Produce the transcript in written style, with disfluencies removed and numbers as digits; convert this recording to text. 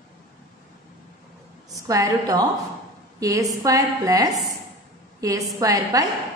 Square root of a square plus a square by